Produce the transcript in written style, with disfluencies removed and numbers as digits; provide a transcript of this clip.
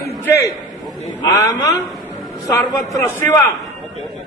Jain. I am a Sarvatra Shiva.